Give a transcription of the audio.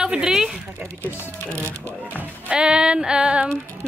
Over 3. Die ga ik eventjes gooien. En